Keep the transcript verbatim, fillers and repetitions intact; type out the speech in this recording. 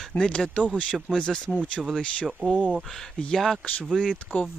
Не для того, щоб ми засмучували, що о, як швидко.